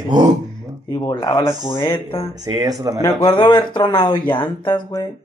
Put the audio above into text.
Y volaba la cubeta. Sí, eso también. Me acuerdo haber tronado llantas, güey.